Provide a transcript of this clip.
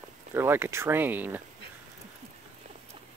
They're like a train.